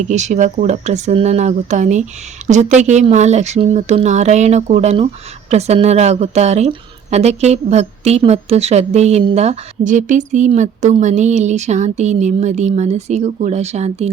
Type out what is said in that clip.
ಶಿವ ಕೂಡ ಪ್ರಸನ್ನನಾಗುತ್ತಾನೆ. ಜೊತೆಗೆ ಮಹಾಲಕ್ಷ್ಮಿ ಮತ್ತು ನಾರಾಯಣ ಕೂಡ ಪ್ರಸನ್ನರಾಗುತ್ತಾರೆ. ಅದಕ್ಕೆ ಭಕ್ತಿ ಮತ್ತು ಶ್ರದ್ಧೆಯಿಂದ ಜಪಿಸಿ ಮತ್ತು ಮನೆಯಲ್ಲಿ ಶಾಂತಿ, ನೆಮ್ಮದಿ, ಮನಸ್ಸಿಗೂ ಕೂಡ ಶಾಂತಿ.